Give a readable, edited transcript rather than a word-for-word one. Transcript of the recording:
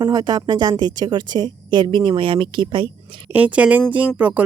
হয়তো আপনার জানতে ইচ্ছে করছে এর বিনিময়ে আমি কি পাই। এই চ্যালেঞ্জিং প্রকল্প।